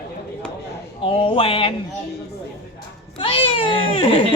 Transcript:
ออแวน เฮ้ย